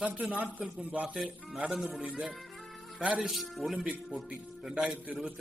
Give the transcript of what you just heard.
சற்று நாட்கள் முன்பாக நடந்து முடிந்த பாரிஸ் ஒலிம்பிக் போட்டி 2024.